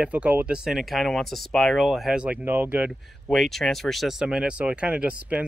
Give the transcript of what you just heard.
Difficult with this thing, it kind of wants a spiral. It has like no good weight transfer system in it, so it kind of just spins.